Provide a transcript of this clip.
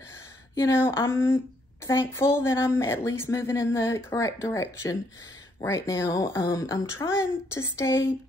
You know, I'm thankful that I'm at least moving in the correct direction right now. I'm trying to stay